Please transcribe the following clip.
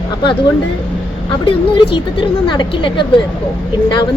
അപ്പൊ അതുകൊണ്ട് അവിടെ ഒന്നും ഒരു ചീത്തത്തരൊന്നും നടക്കില്ലൊക്കെ ഉണ്ടാവുന്ന.